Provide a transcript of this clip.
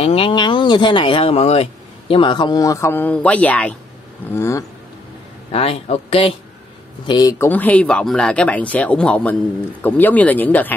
Ngắn ngắn như thế này thôi mọi người, nhưng mà không quá dài. Rồi, ok. Thì cũng hy vọng là các bạn sẽ ủng hộ mình cũng giống như là những đợt hàng.